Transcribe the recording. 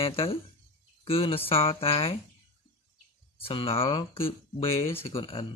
ទៅគឺនៅសល់តែសំណល់គឺ b ស្វ័យគុណ n។